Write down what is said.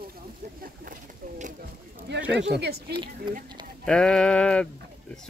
Gör du Google Street View?